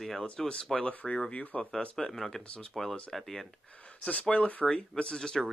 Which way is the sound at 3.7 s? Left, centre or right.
Left.